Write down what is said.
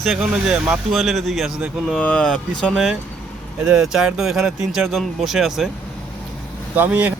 এখন ওই যে মাতুয়াইলের এদিকে আছে, দেখুন পিছনে এই যে চায়ের দোকান, এখানে 3-4 জন বসে আছে। তো আমি।